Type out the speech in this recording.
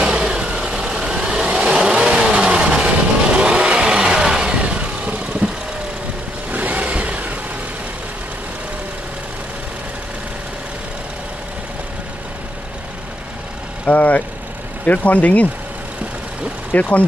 Alright, aircon dingin. Aircon.